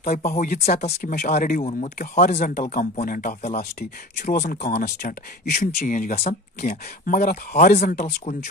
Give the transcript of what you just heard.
تۄہہِ پاہو یہِ ژٮ۪تس کہِ مےٚ چھُ آلریڈی ووٚنمُت کہِ ہارِزنٹل component of velocity چھُ روزان کانسٹنٹ، یہِ چھُنہٕ چینج گژھان کینٛہہ، مگر اتھ ہارِزنٹلس کُن چھُ۔